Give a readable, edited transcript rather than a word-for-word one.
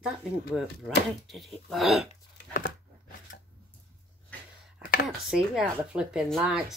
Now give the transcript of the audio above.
That didn't work right, did it? I can't see without the flipping lights.